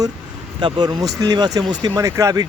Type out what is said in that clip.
তারপর মুসলিম আছে, মুসলিম মানে ক্রাবির।